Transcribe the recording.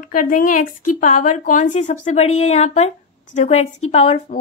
कर देंगे। x की पावर कौन सी सबसे बड़ी है यहाँ पर, तो देखो x की पावर